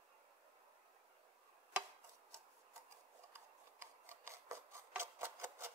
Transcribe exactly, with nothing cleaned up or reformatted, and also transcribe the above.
(no speech)